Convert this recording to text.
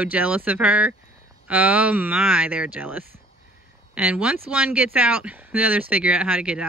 Jealous of her. Oh my, they're jealous. And once one gets out, the others figure out how to get